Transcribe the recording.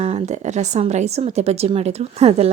ಅದೇ ರಸಮ್ ರೈಸು ಮತ್ತು ಬಜ್ಜಿ ಮಾಡಿದರು. ಅದೆಲ್ಲ.